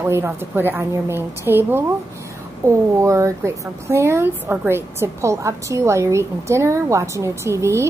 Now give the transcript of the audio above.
That way you don't have to put it on your main table, or great for plants, or great to pull up to you while you're eating dinner, watching your TV.